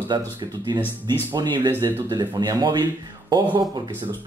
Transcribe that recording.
Datos que tú tienes disponibles de tu telefonía móvil. Ojo, porque se los